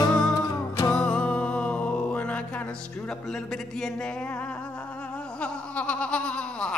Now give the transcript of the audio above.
Oh, and I kind of screwed up a little bit at the end there.